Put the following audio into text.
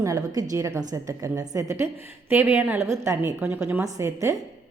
அளவுக்கு ஜீரகம் சேர்த்துக்கோங்க. சேர்த்துட்டு தேவையான அளவு தண்ணி கொஞ்சம் கொஞ்சமாக சேர்த்து.